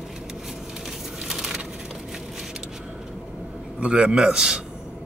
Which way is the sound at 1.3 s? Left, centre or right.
Centre.